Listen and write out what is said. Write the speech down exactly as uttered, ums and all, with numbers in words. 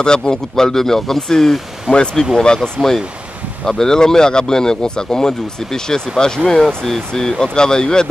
Attraper un coup de mal de mer. Comme si moi explique en vacances moi. Ah ben, la mer a brennen comme ça, comme on dit, c'est péché, c'est pas jouer, hein, c'est un travail raide.